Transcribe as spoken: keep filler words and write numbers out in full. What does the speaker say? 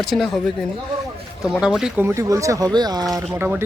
পারছি না হবে কি না। তো মোটামুটি কমিটি বলছে হবে, আর মোটামুটি।